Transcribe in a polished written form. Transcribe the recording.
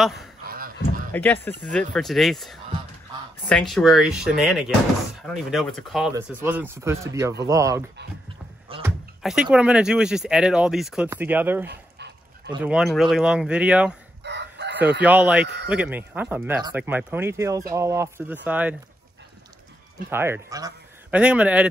I guess this is it for today's sanctuary shenanigans. I don't even know what to call this. This wasn't supposed to be a vlog. I think what I'm going to do is just edit all these clips together into one really long video. So if you all like, look at me, I'm a mess. My ponytail's all off to the side. I'm tired. I think I'm going to edit